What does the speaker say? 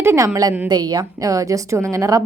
എന്നിട്ട് നമ്മൾ എന്ത് ചെയ്യുക, ജസ്റ്റ് ഒന്നിങ്ങനെ റബ്ബ്.